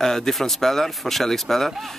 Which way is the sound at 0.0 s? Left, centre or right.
Centre.